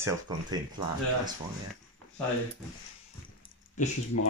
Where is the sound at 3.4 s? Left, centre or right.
Centre.